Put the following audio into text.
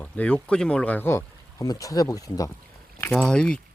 네, 요까지만 올라가서 한번 찾아보겠습니다. 야, 여기.